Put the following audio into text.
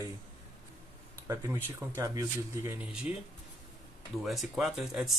Vai permitir com que a BIOS desligue a energia do S4, etc.